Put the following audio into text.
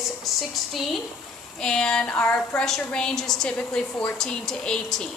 16, and our pressure range is typically 14 to 18.